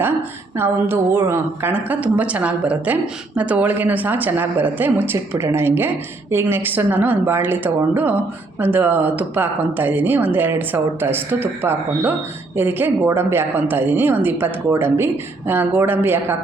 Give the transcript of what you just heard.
ನಾವೊಂದು ಕಣಕ ತುಂಬ ಚೆನ್ನಾಗಿ ಬರುತ್ತೆ ಮತ್ತು ಹೋಳ್ಗೆನೂ ಸಹ ಚೆನ್ನಾಗಿ ಬರುತ್ತೆ. ಮುಚ್ಚಿಟ್ಬಿಡೋಣ ಹಿಂಗೆ. ಈಗ ನೆಕ್ಸ್ಟ್ ನಾನು ಒಂದು ಬಾಣಲಿ ತೊಗೊಂಡು ಒಂದು ತುಪ್ಪ ಹಾಕ್ಕೊತಾ ಇದ್ದೀನಿ. ಒಂದು 2 ಸೌಟಷ್ಟು ತುಪ್ಪ ಹಾಕ್ಕೊಂಡು ಇದಕ್ಕೆ ಗೋಡಂಬಿ ಹಾಕ್ಕೊತಾ ಇದ್ದೀನಿ. ಒಂದು 20 ಗೋಡಂಬಿ. ಗೋಡಂಬಿ ಯಾಕೆ?